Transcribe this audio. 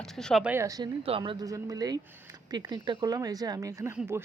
আজকে সবাই আসেনি, তো আমরা দুজন মিলেই পিকনিকটা করলাম। এই যে আমি এখানে বসে।